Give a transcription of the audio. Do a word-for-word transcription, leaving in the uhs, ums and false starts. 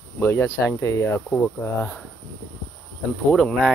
Bưởi da xanh thì khu vực Tân Phú, Đồng Nai.